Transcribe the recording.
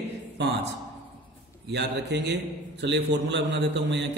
5, याद रखेंगे। चलिए फॉर्मूला बना देता हूं मैं यहाँ।